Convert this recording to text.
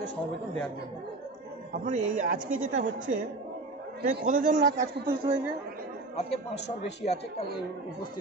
সমবেতন দেওয়ার জন্য। আপনার এই আজকে যেটা হচ্ছে, প্রায় কতজন লোক আজকে উপস্থিত হয়েছে? আজকে 500-র বেশি আছে, কাল উপস্থিত।